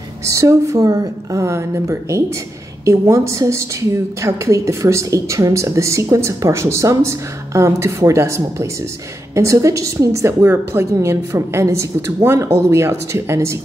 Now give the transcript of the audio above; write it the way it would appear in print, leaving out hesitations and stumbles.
So for number 8, it wants us to calculate the first 8 terms of the sequence of partial sums to 4 decimal places. And so that just means that we're plugging in from n is equal to 1 all the way out to n is equal